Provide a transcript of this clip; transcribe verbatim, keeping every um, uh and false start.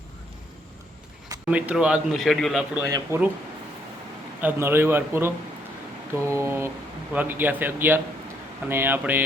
મિત્રો, આજનું શેડ્યુલ આપણું અહીંયા પૂરું. આજનો રવિવાર પૂરો. તો વાગી ગયા છે અગિયાર અને આપણે.